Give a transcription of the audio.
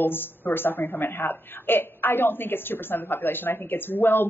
Who are suffering from it have. I don't think it's 2% of the population. I think it's well